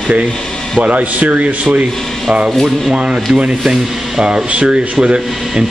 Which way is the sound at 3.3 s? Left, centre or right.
Right.